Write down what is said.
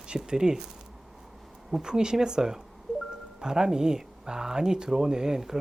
집들이 우풍이 심했어요. 바람이 많이 들어오는 그런